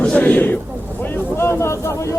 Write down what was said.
Боїв славного завойовника.